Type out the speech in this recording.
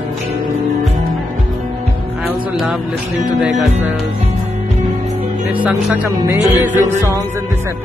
I also love listening to their ghazals. They've sung such amazing songs in this episode.